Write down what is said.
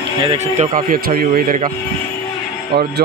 ये देख सकते हो काफ़ी अच्छा व्यू है इधर का। और जो।